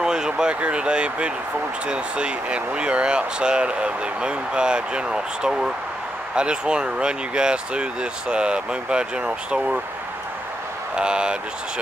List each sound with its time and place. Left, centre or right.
0.0 s a sound: centre
0.6 s speech: right
11.0 s speech: centre